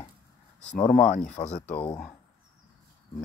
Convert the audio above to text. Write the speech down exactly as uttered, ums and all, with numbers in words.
S normální fazetou.